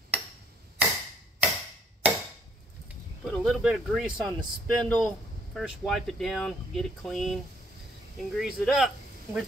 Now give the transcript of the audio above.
Put a little bit of grease on the spindle. First wipe it down, get it clean, and grease it up with